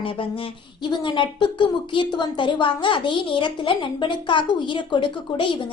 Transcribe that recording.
இவங்க நட்புக்கு முக்கியத்துவம் தருவாங்க. அதே நேரத்துல நண்பனுக்காக உயிரை கொடுக்க கூட இவங்க.